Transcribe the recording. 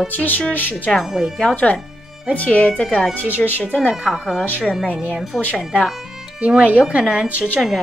70实证为标准，而且这个70实证的考核是每年复审的，因为有可能持证人。